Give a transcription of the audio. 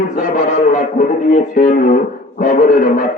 যাবার আল্লাহ করে দিয়েছেন। কবরের মাটি।